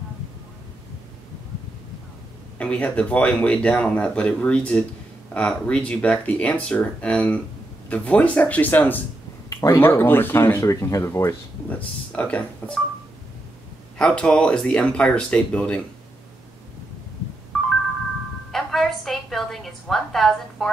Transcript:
And we had the volume way down on that, but it reads you back the answer, and the voice actually sounds Why don't you do it one more time remarkably human. so we can hear the voice? How tall is the Empire State Building? Empire State Building is 1,400.